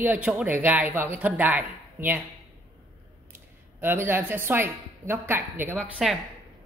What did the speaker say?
Chỗ để gài vào cái thân đài nha. Bây giờ em sẽ xoay góc cạnh để các bác xem.